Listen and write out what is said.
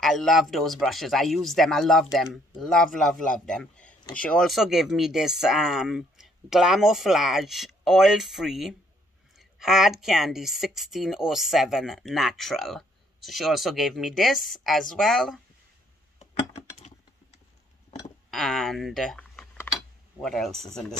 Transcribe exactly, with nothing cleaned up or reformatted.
I love those brushes. I use them. I love them. Love, love, love them. And she also gave me this um, Glamoflage Oil-Free Hard Candy sixteen oh seven Natural. So she also gave me this as well. And what else is in this?